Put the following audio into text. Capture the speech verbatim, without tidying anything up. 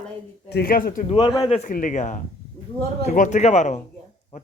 ঠিক আছে, তুই দুয়ার বাইরে দেশ কিনলি গা, তুই ঘর থেকে বারো।